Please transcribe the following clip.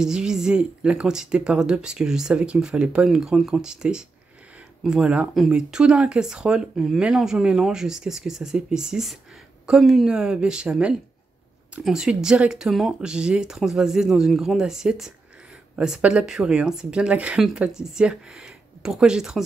J'ai divisé la quantité par deux parce que je savais qu'il me fallait pas une grande quantité. Voilà, on met tout dans la casserole, on mélange, on mélange jusqu'à ce que ça s'épaississe comme une béchamel. Ensuite, directement, j'ai transvasé dans une grande assiette. Voilà, c'est pas de la purée, hein, c'est bien de la crème pâtissière. Pourquoi j'ai